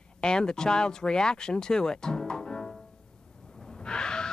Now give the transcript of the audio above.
And the child's reaction to it.